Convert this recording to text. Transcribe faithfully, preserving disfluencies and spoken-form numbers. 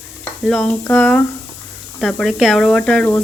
লঙ্কা, তারপরে কেওড়া ওয়াটার, রোজ।